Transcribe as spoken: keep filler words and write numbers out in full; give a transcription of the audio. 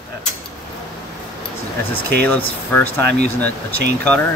This is Caleb's first time using a, a chain cutter.